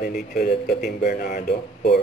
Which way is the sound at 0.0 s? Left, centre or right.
Left.